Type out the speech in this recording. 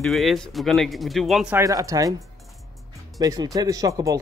Do it is, we do one side at a time. Basically, take the shocker bolt.